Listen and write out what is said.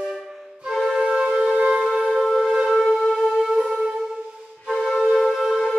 (no speech)